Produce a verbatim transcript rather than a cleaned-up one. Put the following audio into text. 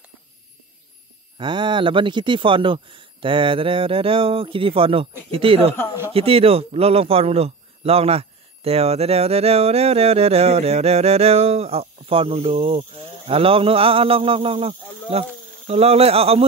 อ่าแล้วบัดนี้คิตตี้ฟอนดูแต่เดวเดวเดวคิตตี้ฟอนดูคิตตี้ดูคิตตี้ดูลองลองฟอนมึงดูลองนะเดวเดวเดวเดวเดวเดวเดวเดวเดวเดวเดวเดวเอาฟอนมึงดูอ่ะลองดูเอาเอาลองลองลองลองลองลองเลยเอาเอามือ